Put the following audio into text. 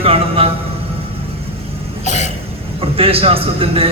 കാണുന്ന പ്രത്യയശാസ്ത്രത്തിന്റെ.